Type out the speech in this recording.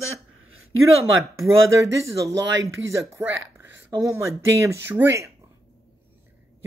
You're not my brother. This is a lying piece of crap. I want my damn shrimp.